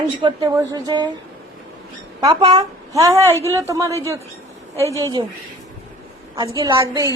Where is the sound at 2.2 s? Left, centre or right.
Centre.